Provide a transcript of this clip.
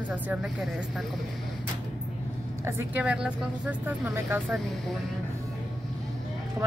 Sensación de querer estar comiendo. Así que ver las cosas estas no me causa ningún, ¿cómo